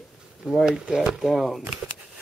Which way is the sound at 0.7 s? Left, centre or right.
Centre.